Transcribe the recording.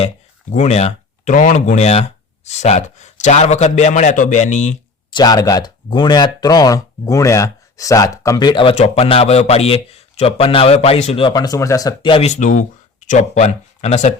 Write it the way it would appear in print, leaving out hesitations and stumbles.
ગુણ્યા 3 ગુણ્યા 7. ચાર વખત બે મળ્યા તો બેની ચાર ઘાત ગુણ્યા 3 ગુણ્યા 7. કમ્પ્લીટ. હવે 54ના અવયવ પાડીએ. 54ના અવયવ પાડીશું તો આપણને શું મળશે? 27 દુ 54 અને.